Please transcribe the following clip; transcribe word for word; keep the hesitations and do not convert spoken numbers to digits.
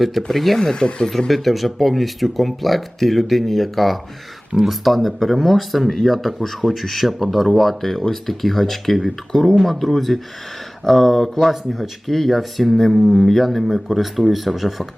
Приємне, тобто зробити вже повністю комплект тій людині, яка стане переможцем. Я також хочу ще подарувати ось такі гачки від Курума, друзі. Е, Класні гачки, я всім ним, я ними користуюся вже фактично.